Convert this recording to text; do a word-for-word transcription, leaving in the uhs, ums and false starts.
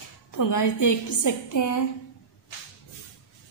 तो गाइस देख भी सकते हैं।